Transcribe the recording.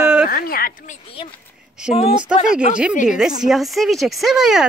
Tamam, yardım edeyim. Şimdi Mustafa Ege'ciğim bir de siyahı sevecek. Sev hayatım.